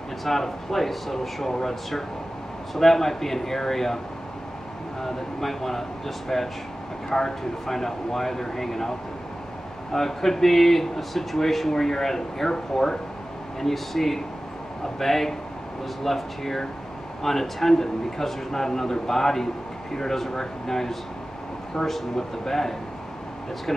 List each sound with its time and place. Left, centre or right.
0.2 s a man's voice: centre
5.0 s a man's voice: centre
9.9 s a man's voice: centre